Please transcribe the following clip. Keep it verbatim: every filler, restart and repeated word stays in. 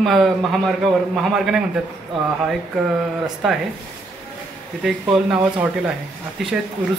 महामार्गावर, महामार्ग नाही म्हणतात, हा एक रस्ता आहे, तिथे एक पर्ल नावाचं हॉटेल आहे. अतिशय.